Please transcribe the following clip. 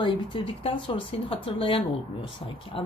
Bitirdikten sonra seni hatırlayan olmuyor sanki.